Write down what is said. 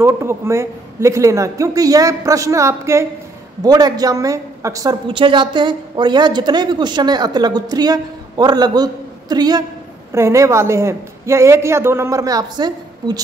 Notebook में लिख लेना, क्योंकि यह प्रश्न आपके बोर्ड एग्जाम में अक्सर पूछे जाते हैं और यह जितने भी क्वेश्चन है अति लघुत्तरीय और लघुत्तरीय रहने वाले हैं। यह 1 या 2 नंबर में आपसे पूछे।